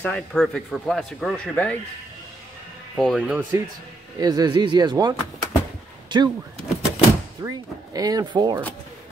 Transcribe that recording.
Side perfect for plastic grocery bags. Folding those seats is as easy as 1, 2, 3, and 4.